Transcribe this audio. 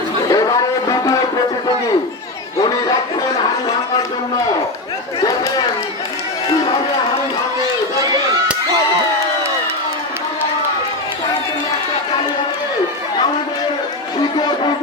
এবারে দ্বিতীয় প্রতিযোগী উনি যাচ্ছেন হাড়ি ভাঙার জন্য। দেখেন কিভাবে হাড়ি ভাঙে, দেখেন। তার জন্য একটা তালি হবে। আমাদের দ্বিতীয়।